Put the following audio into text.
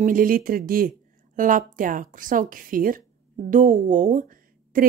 Ml de lapte acru sau chefir, 2 ouă, 3.